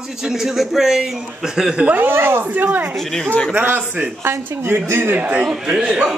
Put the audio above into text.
Oxygen to the brain. What are you guys doing? She didn't even take a picture. Nothing. I'm taking You didn't take video.